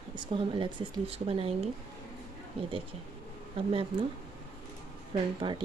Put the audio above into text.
इसको हम अलग से स्लीव्स को बनाएंगे। ये देखें, अब मैं अपना फ्रंट पार्ट।